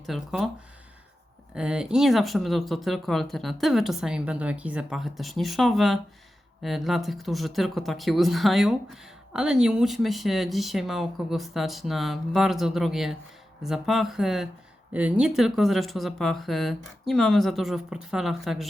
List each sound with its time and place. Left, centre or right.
0.0 s speech: centre
1.5 s speech: centre